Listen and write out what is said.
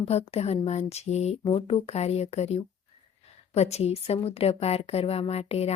ભક્ત હનુમાનજીએ મોટું કાર્ય કર્યું. પછી સમુદ્ર પાર કરવા માટે.